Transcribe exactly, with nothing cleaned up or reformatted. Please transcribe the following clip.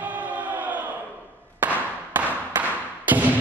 (no speech)